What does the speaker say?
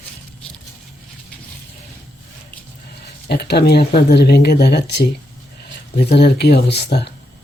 একটা আমি আপনাদের ভেঙে দেখাচ্ছি ভেতরের কি অবস্থা।